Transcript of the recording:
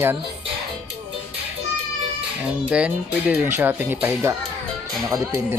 Yan. And then, pwede rin siya ating ipahiga. So, nakadepende.